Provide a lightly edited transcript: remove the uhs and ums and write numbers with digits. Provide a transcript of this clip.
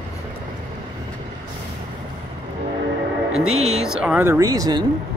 And these are the reason